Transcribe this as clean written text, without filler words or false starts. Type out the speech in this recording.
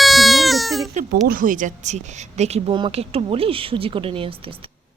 Serial দেখতে দেখতে bore হয়ে যাচ্ছি, দেখি বৌমাকে একটু বলি সুজি করে নিয়ে আসতে।